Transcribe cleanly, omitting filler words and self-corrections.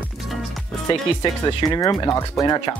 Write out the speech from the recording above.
With these ones. Let's take these sticks to the shooting room and I'll explain our challenge.